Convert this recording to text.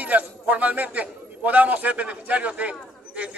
Formalmente y podamos ser beneficiarios de